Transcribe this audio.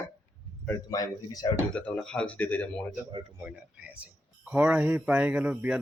আৰু এইটো মায়ে বহি দিছে আৰু দেউতা তাৰমানে খাই গৈছে, দেউতা এতিয়া মঙলদৈত যাব আৰু এইটো মইনা খাই আছে। ঘৰ আহি পাই গ'লোঁ, বিৰাট।